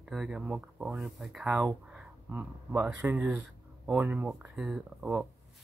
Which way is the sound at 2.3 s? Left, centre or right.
Centre.